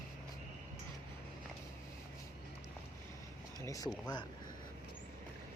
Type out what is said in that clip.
อันนี้สูงมาก